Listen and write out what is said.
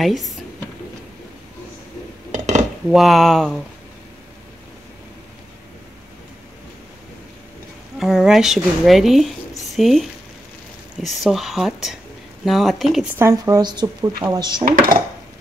Rice. Wow. Our rice should be ready. See, it's so hot. Now I think it's time for us to put our shrimp.